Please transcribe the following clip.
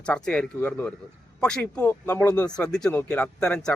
ചർച്ചയായിരിക്കും ഉയർന്നു വരുന്നത്. പക്ഷെ ഇപ്പോൾ നമ്മളൊന്ന് ശ്രദ്ധിച്ചു നോക്കിയാൽ അത്തരം